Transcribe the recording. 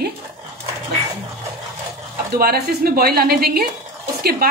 अब दोबारा से इसमें बॉईल आने देंगे। उसके बाद।